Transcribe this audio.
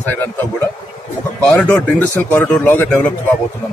Side అంతా కూడా ఒక corridor, industrial corridor లాగా డెవలప్ కాబోతుంది.